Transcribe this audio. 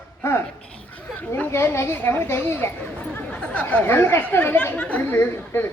ಹಾ. ನಿಮ್ಗೆ ನಗಿ, ನಮಗೆ ತೆಗಿ ಈಗ. ನನ್ನ ಕಷ್ಟ ನನಗೆ. ಇರ್ಲಿ ಇರ್ಲಿ, ಹೇಳಿ.